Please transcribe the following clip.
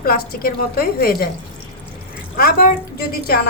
প্লাস্টিকের মতোই হয়ে যায়। আবার যদি চান।